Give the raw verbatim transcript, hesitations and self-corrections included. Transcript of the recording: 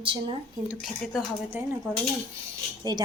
হচ্ছে না, কিন্তু খেতে তো হবে, তাই না গরমে? এই।